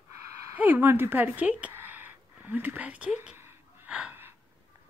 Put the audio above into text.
Hey, want to do patty cake? Want to do patty cake?